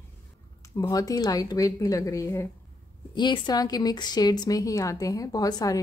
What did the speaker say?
बहुत ही light weight भी लग रही है। ये इस तरह के मिक्स शेड्स में ही आते हैं, बहुत सारे।